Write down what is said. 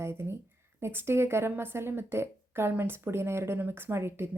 ಇದ್ದೀನಿ. ನೆಕ್ಸ್ಟಿಗೆ ಗರಂ ಮಸಾಲೆ ಮತ್ತು ಕಾಳು ಮೆಣಸು ಪುಡಿನ ಎರಡನ್ನೂ ಮಿಕ್ಸ್ ಮಾಡಿ ಇಟ್ಟಿದ್ದೆ.